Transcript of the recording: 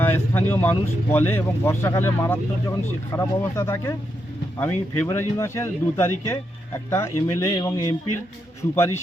স্থানীয় মানুষ বলে এবং বর্ষাকালে মারাত্মক যখন খারাপ অবস্থা থাকে, আমি ফেব্রুয়ারি মাসের 2 তারিখে একটা এমএলএ এবং এমপির সুপারিশ।